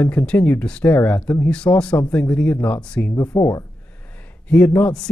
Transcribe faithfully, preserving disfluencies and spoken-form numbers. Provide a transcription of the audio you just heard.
Continued to stare at them, he saw something that he had not seen before. He had not